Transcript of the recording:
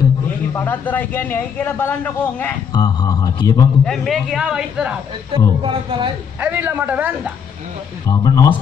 මේකි පඩත්තරයි කියන්නේ ඇයි කියලා බලන්නකෝ ඈ. ආ හා හා කියපන්කෝ. දැන් මේකි ආවා ඉස්සරහට. ඔව්. ඇවිල්ලා මට වැන්දා. ආ උඹ.